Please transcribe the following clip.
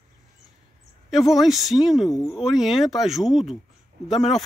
Eu vou lá, ensino, oriento, ajudo da melhor